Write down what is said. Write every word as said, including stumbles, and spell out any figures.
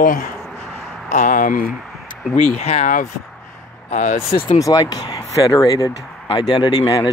Um, we have uh, systems like federated identity management.